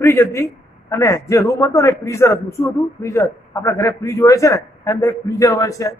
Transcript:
Fridge હતી અને જે રૂમ હતો ને ફ્રીઝર હતું. શું હતું? ફ્રીઝર. આપણા ઘરે ફ્રીજ હોય છે ને, અંદર એક ફ્રીઝર હોય છે.